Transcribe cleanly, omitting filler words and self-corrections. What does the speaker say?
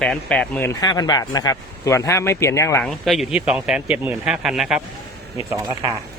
185,000 บาทนะครับ ส่วนถ้าไม่เปลี่ยนยางหลังก็อยู่ที่ 275,000 นะครับ มี 2 ราคา